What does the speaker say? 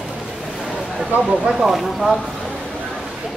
แต่ก็บอกไว้ก่อนนะครับ